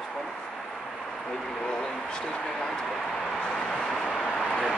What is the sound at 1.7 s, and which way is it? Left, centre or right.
Speech, centre.